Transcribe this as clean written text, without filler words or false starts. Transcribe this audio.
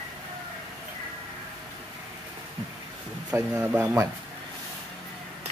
Phanh ba mảnh.